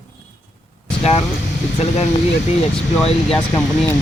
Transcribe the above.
नमस्कार. इचलकरंजी येथे HP oil gas company.